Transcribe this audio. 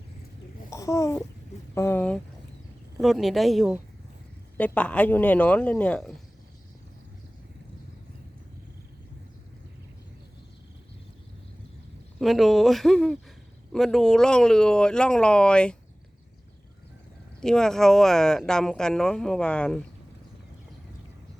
ข้อง อ๋อ รถนี่ได้อยู่ ได้ป๋าอยู่แน่นอนเลยเนี่ย มาดู มาดูร่องเรือร่องรอย ที่ว่าเขาดำกันเนาะเมื่อวาน